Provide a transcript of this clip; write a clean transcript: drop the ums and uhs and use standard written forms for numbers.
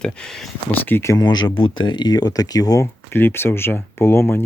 Оскільки може бути і отакі кліпси вже поломані.